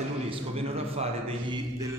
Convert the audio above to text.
Dell'UNESCO vennero a fare